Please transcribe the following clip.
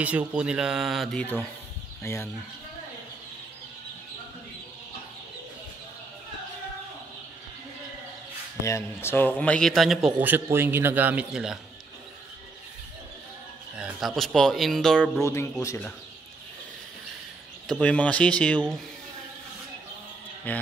Sisiw po nila dito. Ayan. Ayan. So kung makikita nyo po, kusot po yung ginagamit nila. Ayan. Tapos po, indoor brooding po sila. Ito po yung mga sisiw. Ayan.